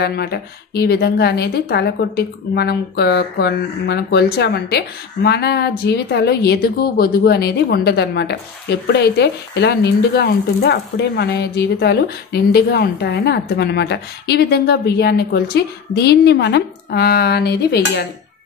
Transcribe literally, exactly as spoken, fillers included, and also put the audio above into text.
అనమాట. ఈ విధంగా అనేది తల కొట్టి మనం మనం కొలిచామంటే మన జీవితాల్లో ఎదుగు బొదుగు అనేది ఉండదన్నమాట. ఎప్పుడైతే ఇలా నిండుగా ఉంటుందో అప్పుడే మన జీవితాలు నిండుగా ఉంటాయని అర్థం అనమాట. ఈ విధంగా బియ్యాన్ని కొలిచి దీన్ని మనం అనేది వెయ్యాలి.